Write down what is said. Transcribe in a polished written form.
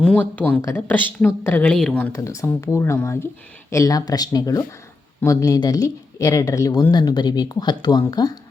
30 ಅಂಕದ ಪ್ರಶ್ನೋತ್ತರಗಳೇ ಇರುವಂಥದ್ದು. ಸಂಪೂರ್ಣವಾಗಿ ಎಲ್ಲ ಪ್ರಶ್ನೆಗಳು. ಮೊದಲನೇದಲ್ಲಿ ಎರಡರಲ್ಲಿ ಒಂದನ್ನು ಬರಿಬೇಕು, 10 ಅಂಕ.